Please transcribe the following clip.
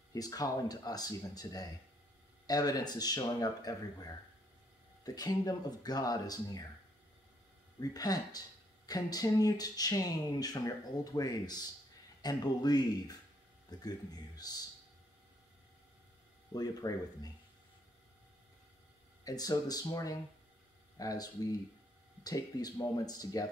He's calling to us even today. Evidence is showing up everywhere. The kingdom of God is near. Repent. Continue to change from your old ways and believe the good news. Will you pray with me? And so this morning, as we take these moments together,